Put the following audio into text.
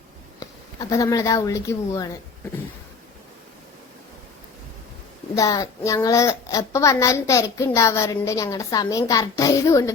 അപ്പൊ നമ്മളിതാ ഉള്ളിക്ക് പോവാണ്. ഇതാ ഞങ്ങള് എപ്പോ വന്നാലും തിരക്കുണ്ടാവാറുണ്ട്. ഞങ്ങളുടെ സമയം കറക്റ്റ് ആയതുകൊണ്ട്.